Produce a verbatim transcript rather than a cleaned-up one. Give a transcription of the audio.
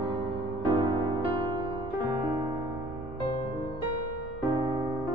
(no speech)